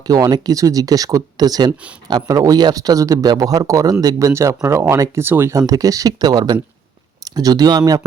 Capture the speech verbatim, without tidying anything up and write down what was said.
অনেক কিছু জিজ্ঞেস করতেছেন, আপনারা ওই অ্যাপসটা যদি ব্যবহার করেন, দেখবেন যে আপনারা অনেক কিছু ওইখান থেকে শিখতে পারবেন। যদিও আমি।